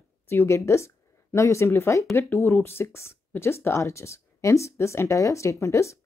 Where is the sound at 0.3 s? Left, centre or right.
Left.